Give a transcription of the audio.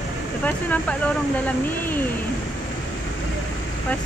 Lepas tu nampak lorong dalam ni. Lepas